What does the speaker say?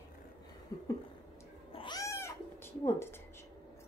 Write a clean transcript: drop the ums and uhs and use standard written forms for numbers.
Do you want attention?